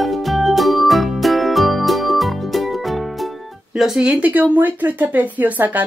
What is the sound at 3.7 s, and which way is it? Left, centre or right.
Speech, centre.